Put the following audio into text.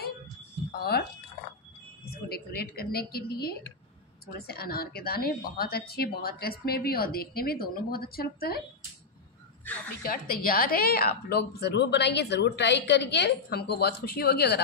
और इसको डेकोरेट करने के लिए थोड़े से अनार के दाने, बहुत अच्छे, बहुत टेस्ट में भी और देखने में दोनों बहुत अच्छा लगता है। पापड़ी चाट तैयार है। आप लोग ज़रूर बनाइए, ज़रूर ट्राई करिए, हमको बहुत खुशी होगी अगर।